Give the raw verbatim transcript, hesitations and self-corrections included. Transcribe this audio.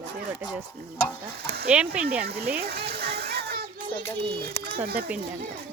రొట్టె చేస్తుంది అనమాట. ఏం పిండి అంజలి? సొద్ద పిండి అంట.